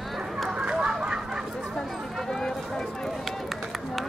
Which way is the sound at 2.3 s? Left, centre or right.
Centre.